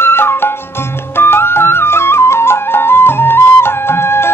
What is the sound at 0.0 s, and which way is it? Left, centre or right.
Music, left.